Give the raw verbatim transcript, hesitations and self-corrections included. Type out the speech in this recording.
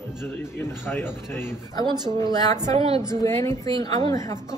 Just in, in high octave. I want to relax. I don't want to do anything. I want to have